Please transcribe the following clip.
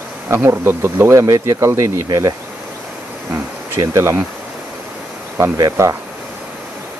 A nghawr dawt dawt lo em mai tia kal daih nih hmel e. Thiante lam pan ve ta.